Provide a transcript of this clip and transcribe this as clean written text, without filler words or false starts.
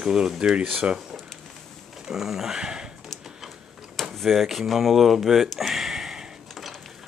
A little dirty, so I'm gonna vacuum them a little bit.